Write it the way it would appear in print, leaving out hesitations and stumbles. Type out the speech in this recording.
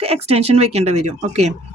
Extension വെക്കേണ്ടി വരും. Okay.